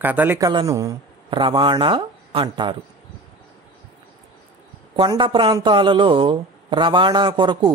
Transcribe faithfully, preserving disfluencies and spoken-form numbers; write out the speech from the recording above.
కదలికలను రవాణా అంటారు. కొండ ప్రాంతాలలో రవాణా కొరకు.